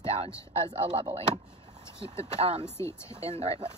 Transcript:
Down as a leveling to keep the seat in the right place.